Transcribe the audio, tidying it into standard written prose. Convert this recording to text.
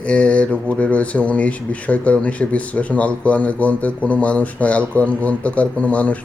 এর উপরে রয়েছে 19, বিস্ময়কর 19-এর বিশ্লেষণ। আল কোরআনের গ্রন্থের কোনো মানুষ নয়, আল কোরআন গ্রন্থকার কোনো মানুষ।